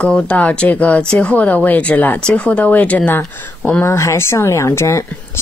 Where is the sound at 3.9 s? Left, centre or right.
Left.